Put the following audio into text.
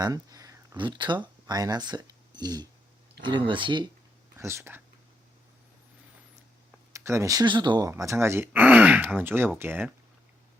루트 마이너스 2 이런 것이 허수다. 그 다음에 실수도 마찬가지 한번 쪼개볼게.